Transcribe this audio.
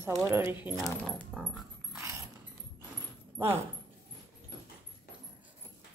Sabor original, no. Bueno.